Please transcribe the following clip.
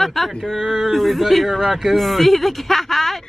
Tricker, we thought you were a raccoon. See the cat?